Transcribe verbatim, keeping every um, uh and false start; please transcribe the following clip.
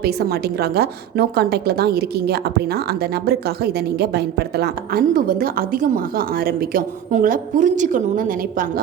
பேச மாட்டேங்கிறாங்க, நோ கான்டாக்டில் தான் இருக்கீங்க அப்படின்னா அந்த நபருக்காக இதை நீங்கள் பயன்படுத்தலாம். அன்பு வந்து அதிகமாக ஆரம்பிக்கும். உங்களை புரிஞ்சுக்கணும்னு நினைப்பாங்க.